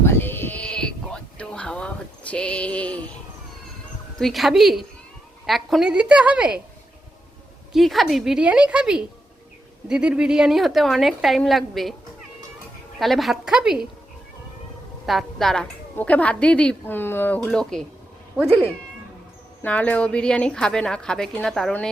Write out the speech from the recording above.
বলে কত হাওয়া হচ্ছে। তুই খাবি? এক্ষুনি দিতে হবে। কি খাবি? বিরিয়ানি খাবি? দিদির বিরিয়ানি হতে অনেক টাইম লাগবে। তাহলে ভাত খাবি? দাঁড়া, ওকে ভাত দিয়ে দিই হুলোকে, বুঝলি? নাহলে ও বিরিয়ানি খাবে না, খাবে কি না তারও নেই।